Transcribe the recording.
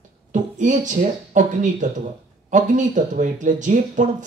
તો એ છે અગ્નિ તત્વ. અગ્નિ તત્વ એટલે જે પણ